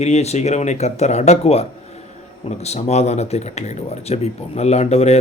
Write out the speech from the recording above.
கிரியை செய்கிறவனை கர்த்தர் அடக்குவார், உனக்கு சமாதானத்தை கட்டளையிடுவார். ஜெபிப்போம். நல்ல ஆண்டவரே,